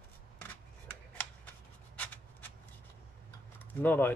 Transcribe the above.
Not